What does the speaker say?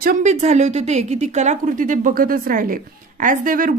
अचंबित झाले होते ते की ती कलाकृती ते बघतच राहिले. As they were.